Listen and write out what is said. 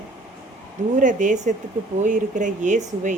தூர தேசத்துக்குப் போயிருக்கிற இயேசுவை.